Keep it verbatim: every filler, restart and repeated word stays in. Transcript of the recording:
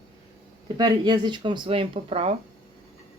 Тепер язичком своїм поправ.